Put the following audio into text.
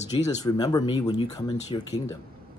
Jesus, remember me when you come into your kingdom.